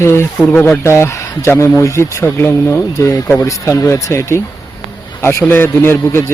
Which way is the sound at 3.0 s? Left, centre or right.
Left.